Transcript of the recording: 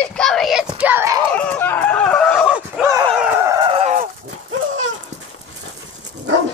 It's coming! It's coming!